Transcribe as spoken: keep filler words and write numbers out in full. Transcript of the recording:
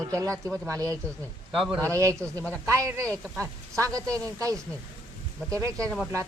उचलला ती म्हणते मला यायचंच नाही. का बरं? मला यायचंच नाही. माझा काय रे, तर काय सांगत नाही, काहीच नाही. मग त्यापेक्षा नाही म्हटलं.